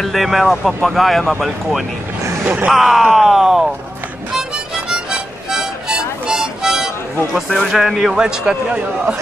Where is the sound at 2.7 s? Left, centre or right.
Centre.